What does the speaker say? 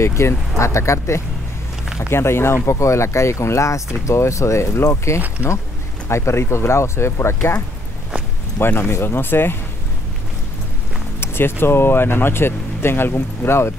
Quieren atacarte. Aquí han rellenado un poco de la calle con lastre y todo eso de bloque, ¿no? Hay perritos bravos, se ve por acá. Bueno, amigos, no sé si esto en la noche tenga algún grado de